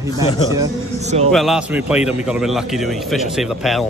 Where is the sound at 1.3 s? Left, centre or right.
Centre.